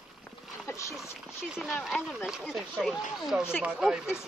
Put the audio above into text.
But she's in her element, isn't she? Someone's stolen my baby. Oh, this